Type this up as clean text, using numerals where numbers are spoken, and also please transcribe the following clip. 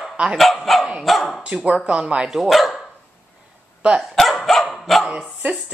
I'm trying to work on my door, but my assistant.